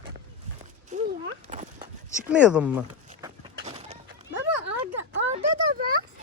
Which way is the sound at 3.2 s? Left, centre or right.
Centre.